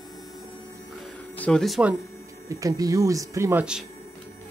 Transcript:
So this one, it can be used pretty much.